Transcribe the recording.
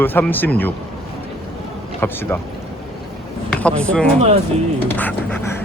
36 갑시다. 탑승. 아니, 거꾸로 놔야지.